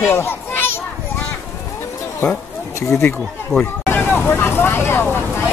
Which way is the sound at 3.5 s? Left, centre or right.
Right.